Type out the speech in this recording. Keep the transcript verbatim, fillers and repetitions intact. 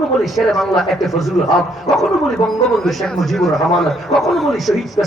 বলি শেরে বাংলা একে ফজলুল হক, কখনো বলি বঙ্গবন্ধু শেখ মুজিবুর রহমান, কখনো বলি শহীদ।